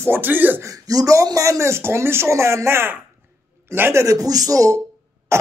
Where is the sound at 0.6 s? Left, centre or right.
Right.